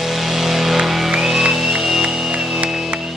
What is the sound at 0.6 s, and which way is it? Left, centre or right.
Music, centre.